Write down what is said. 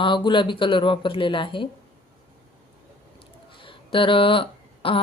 गुलाबी कलर वापरलेला आहे. तर.